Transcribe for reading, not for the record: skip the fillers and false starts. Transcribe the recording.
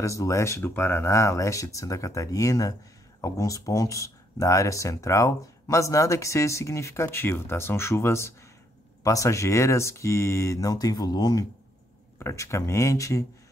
Áreas do leste do Paraná, leste de Santa Catarina, alguns pontos da área central, mas nada que seja significativo, tá? São chuvas passageiras que não tem volume praticamente.